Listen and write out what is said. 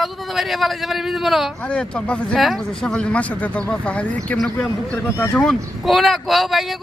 জুতা তো বাইরে ফেলাইছে মানে মিজি মনো। আরে তোর বাপে যে কাম করছে শেফালির মার সাথে তোর বাপ আরে কেমনে কই দুঃখের কথা আছে হুন। কোনা কো বাইকে।